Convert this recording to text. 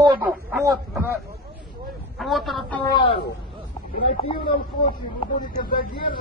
По тротуару. В противном случае вы будете задержаны.